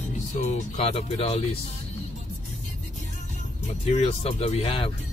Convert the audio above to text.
We so caught up with all this material stuff that we have.